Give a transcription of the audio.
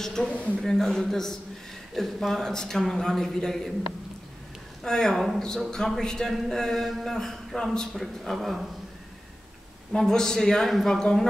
Stunken drin, also das kann man gar nicht wiedergeben. Naja, und so kam ich dann nach Ravensbrück, aber man wusste ja im Waggon.